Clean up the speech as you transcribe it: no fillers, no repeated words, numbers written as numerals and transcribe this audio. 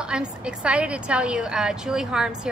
I'm excited to tell you, Julie Harms here.